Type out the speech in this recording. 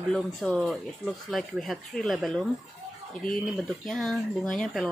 Bloom, so it looks like we had three labellum. Jadi ini bentuknya bunganya.